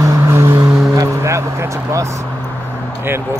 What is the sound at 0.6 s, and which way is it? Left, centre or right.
Vehicle, right.